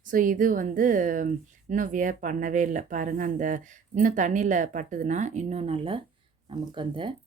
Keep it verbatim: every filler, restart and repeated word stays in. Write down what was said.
So இது வந்து இன்னும் வியர் பண்ணவே இல்லை. பாருங்கள், அந்த இன்னும் தண்ணியில் பட்டுதுன்னா இன்னும் நல்லா நமக்கு அந்த.